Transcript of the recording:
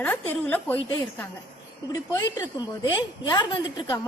தெருவுல போயிட்டே இருக்காங்க. இப்படி போயிட்டு இருக்கும்போது யார் வந்துட்டு இருக்கா?